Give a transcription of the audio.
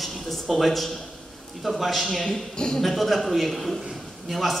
Te społeczne. I to właśnie metoda projektu miała.